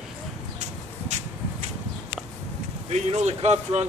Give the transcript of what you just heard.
Hey, you know the cops are on.